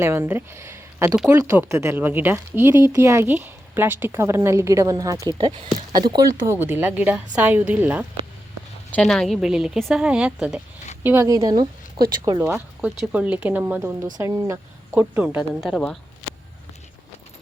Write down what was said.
ಅಂದರೆ ಅದು ಕೊಳ್ತು ಹೋಗ್ತದೆ ಅಲ್ವಾ ಗಿಡ. ಈ ರೀತಿಯಾಗಿ ಪ್ಲಾಸ್ಟಿಕ್ ಕವರ್ನಲ್ಲಿ ಗಿಡವನ್ನು ಹಾಕಿಟ್ಟರೆ ಅದು ಕೊಳ್ತು ಹೋಗುವುದಿಲ್ಲ, ಗಿಡ ಸಾಯುವುದಿಲ್ಲ, ಚೆನ್ನಾಗಿ ಬೆಳೀಲಿಕ್ಕೆ ಸಹಾಯ ಆಗ್ತದೆ. ಇವಾಗ ಇದನ್ನು ಕೊಚ್ಚಿಕೊಳ್ಳುವ. ಕೊಚ್ಚಿಕೊಳ್ಳಲಿಕ್ಕೆ ನಮ್ಮದು ಒಂದು ಸಣ್ಣ ಕೊಟ್ಟು ಉಂಟು, ಅದನ್ನು ತರುವ.